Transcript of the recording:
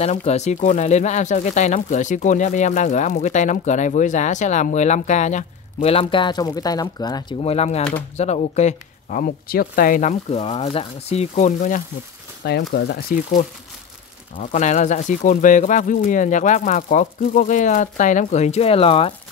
Tay nắm cửa silicon này lên mã em sẽ cái tay nắm cửa silicon nhé. Bên em đang gửi một cái tay nắm cửa này với giá sẽ là 15k nhá. 15k cho một cái tay nắm cửa này, chỉ có 15 ngàn thôi, rất là ok. Đó, một chiếc tay nắm cửa dạng silicon thôi nhá, một tay nắm cửa dạng silicon. Đó, con này là dạng silicon về các bác, ví dụ như nhà các bác mà cứ có cái tay nắm cửa hình chữ L ấy.